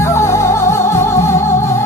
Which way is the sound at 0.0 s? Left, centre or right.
Left.